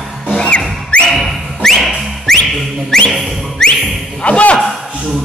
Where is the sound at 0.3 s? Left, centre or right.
Left.